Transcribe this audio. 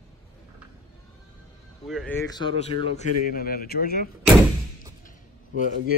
We're AX Autos here located in Atlanta, Georgia. But again,